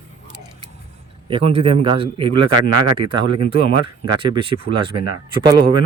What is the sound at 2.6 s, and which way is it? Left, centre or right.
Speech, right.